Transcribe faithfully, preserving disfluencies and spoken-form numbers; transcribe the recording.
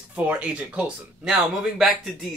for Agent Coulson. Now, moving back to D